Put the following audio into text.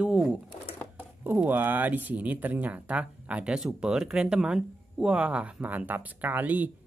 Wah, di sini ternyata ada super keren teman. Wah, mantap sekali.